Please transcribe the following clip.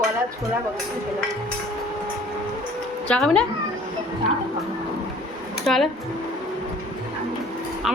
কলা ছোলা কত কিছু খেলাম। চা খাবি না তাহলে?